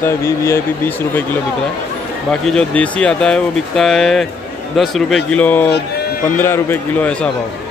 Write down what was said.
है VVIP 20 रुपये kilo बिक रहा है। बाकी जो देसी आता है वो बिकता है 10 रुपये किलो, 15 रुपये किलो, ऐसा भाव।